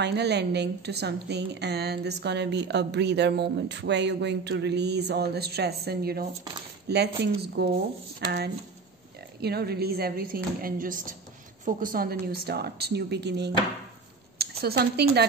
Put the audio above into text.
Final ending to something, and there's going to be a breather moment where you're going to release all the stress and, you know, let things go and, you know, release everything and just focus on the new start, new beginning. So something that